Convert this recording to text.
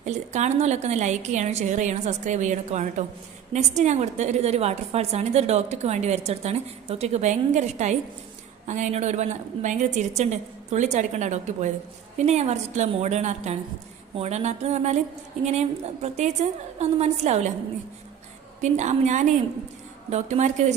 കാണുന്നവരൊക്കെ ഒന്ന് ലൈക്ക് ചെയ്യണം, ഷെയർ ചെയ്യണം, സബ്സ്ക്രൈബ് ചെയ്യണമൊക്കെ വേണം കേട്ടോ. നെക്സ്റ്റ് ഞാൻ കൊടുത്ത ഇതൊരു വാട്ടർഫാൾസ് ആണ്. ഇതൊരു ഡോക്ടർക്ക് വേണ്ടി വരച്ചെടുത്താണ്. ഡോക്ടർക്ക് ഭയങ്കര ഇഷ്ടമായി. അങ്ങനെ എന്നോട് ഒരുപാട് ഭയങ്കര ചിരിച്ചുണ്ട് തുള്ളിച്ചാടിക്കൊണ്ടാണ് ഡോക്ടർ പോയത്. പിന്നെ ഞാൻ വരച്ചിട്ടുള്ളത് മോഡേൺ ആർട്ടാണ്. മോഡേൺ ആർട്ട് എന്ന് പറഞ്ഞാൽ ഇങ്ങനെ പ്രത്യേകിച്ച് ഒന്നും മനസ്സിലാവില്ല. പിന്നെ ഞാൻ ഡോക്ടർമാർക്ക്.